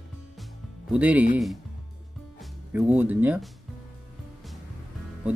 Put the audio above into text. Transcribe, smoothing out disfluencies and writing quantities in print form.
모델이 요거거든요.